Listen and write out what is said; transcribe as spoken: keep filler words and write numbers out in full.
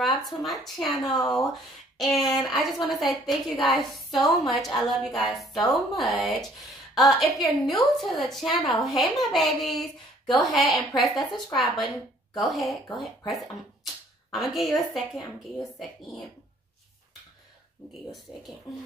To my channel, and I just want to say thank you guys so much. I love you guys so much. Uh, if you're new to the channel, hey my babies, go ahead and press that subscribe button. Go ahead, go ahead, press it. I'm, I'm gonna give you a second. I'm gonna give you a second. I'm gonna give you a second.